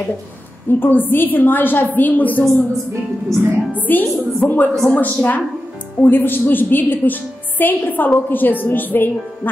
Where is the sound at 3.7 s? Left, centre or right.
Left.